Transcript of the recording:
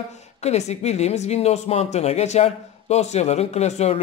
Klasik bildiğimiz Windows mantığına geçer. Dosyaların klasörlü.